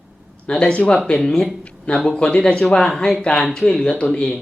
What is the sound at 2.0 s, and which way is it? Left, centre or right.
Speech, centre.